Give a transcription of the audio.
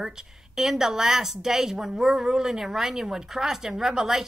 In the last days when we're ruling and reigning with Christ in Revelation.